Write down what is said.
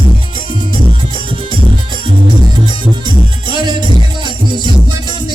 अरे देवा तू सपनात.